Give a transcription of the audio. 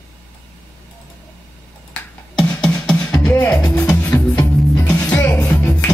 Yeah. Yeah.